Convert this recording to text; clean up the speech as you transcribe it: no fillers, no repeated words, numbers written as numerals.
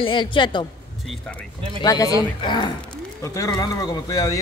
El cheto. Sí, está rico. ¿Va que sí? Lo estoy rolando porque como estoy a dieta.